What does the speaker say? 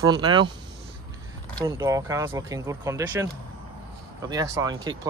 Front now. Front door car's looking good condition. Got the S-line kick plate.